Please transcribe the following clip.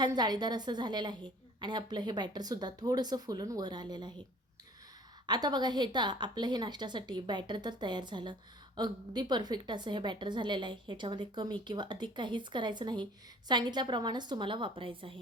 छान जाळीदार असं झालेलं आहे आणि आपलं हे बॅटरसुद्धा थोडंसं फुलून वर आलेलं आहे. आता बघा, हे तर आपलं हे नाश्त्यासाठी बॅटर तर तयार झालं. अगदी परफेक्ट असं हे बॅटर झालेलं आहे. ह्याच्यामध्ये कमी किंवा अधिक काहीच करायचं नाही, सांगितल्याप्रमाणेच तुम्हाला वापरायचं आहे.